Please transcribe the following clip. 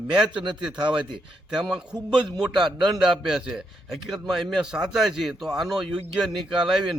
Match નથી થવાતી, તેમાં ખૂબ જ મોટા દંડ આપે છે. હકીકતમાં એમ સાચા છે, તો આનો યોગ્ય નિકાલ આવીને.